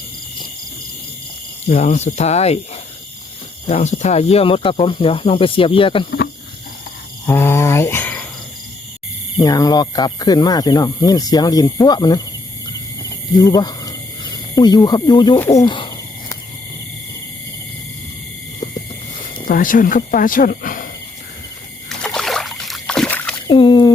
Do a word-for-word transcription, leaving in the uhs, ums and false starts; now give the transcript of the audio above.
หลังสุดท้าย หลังสุดท้ายเหยื่อหมดครับผมเดี๋ยวลองไปเสียบเหยื่อกัน หาย ยางรอกลับขึ้นมาพี่น้องยินเสียงดินปั้วมันนะ อยู่ปะ อุ้ยอยู่ครับอยู่อยู่โอ้ ปลาช่อนครับปลาช่อน อู้